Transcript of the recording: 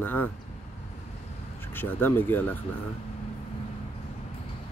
שכשאדם מגיע להכנעה,